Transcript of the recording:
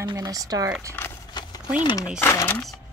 I'm going to start cleaning these things.